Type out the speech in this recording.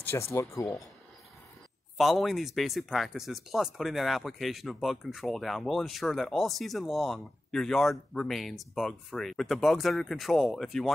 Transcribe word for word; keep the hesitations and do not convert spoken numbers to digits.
Just look cool. Following these basic practices, plus putting that application of bug control down, will ensure that all season long, your yard remains bug-free. With the bugs under control, if you want